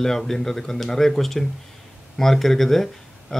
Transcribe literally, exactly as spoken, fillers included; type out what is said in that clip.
அப்படின்றதுக்கு வந்து நிறைய கொஸ்டின் மார்க் இருக்குது.